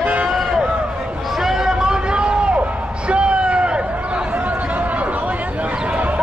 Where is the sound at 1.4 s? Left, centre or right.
Centre.